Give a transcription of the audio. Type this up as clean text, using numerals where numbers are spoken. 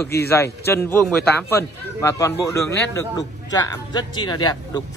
Cực kỳ dày, chân vuông 18 phân và toàn bộ đường nét được đục chạm rất chi là đẹp, đục.